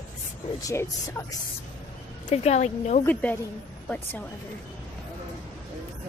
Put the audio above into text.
This legit sucks. They've got like no good bedding whatsoever.